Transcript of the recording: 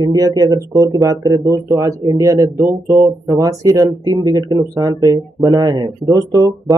India के अगर score की बात करें दोस्तों, आज इंडिया ने 289 रन 3 विकेट के नुकसान पे बनाए हैं। दोस्तों,